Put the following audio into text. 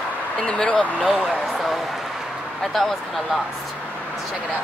In the middle of nowhere, so I thought I was kind of lost. Let's check it out.